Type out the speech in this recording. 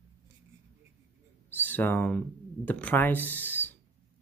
So the price.